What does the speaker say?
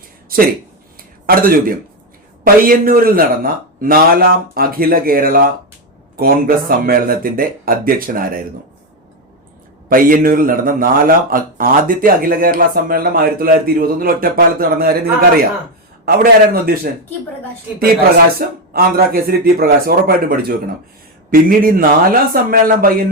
ശരി, അടുത്ത ചോദ്യം. പയ്യന്നൂരിൽ നടന്ന നാലാം അഖില കേരള കോൺഗ്രസ് സമ്മേളനത്തിന്റെ അധ്യക്ഷനാരായിരുന്നു? പയ്യന്നൂരിൽ നടന്ന ആദ്യത്തെ അഖില കേരള സമ്മേളനം 1921 ഒറ്റപ്പാലത്ത് നടന്ന കാര്യം നിങ്ങൾക്കറിയാം. അവിടെ ആരായിരുന്നു അധ്യക്ഷൻ? T Prakasam. T Prakasam, Andhra Kesari T Prakasam. ഉറപ്പായിട്ടും പഠിച്ചു വെക്കണം. പിന്നീട് ഈ നാലാം സമ്മേളനം.